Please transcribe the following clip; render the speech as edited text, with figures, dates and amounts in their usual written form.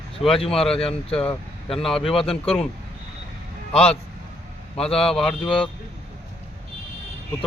शिवाजी महाराज यांना अभिवादन करून आज माझा वाढदिवस. पुतळा.